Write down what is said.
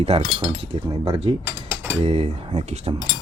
Gitarki, fancik jak najbardziej. Jakieś tam.